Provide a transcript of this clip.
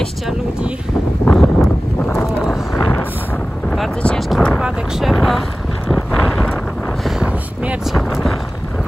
Ludzi, bo bardzo ciężki wypadek szefa, śmierć.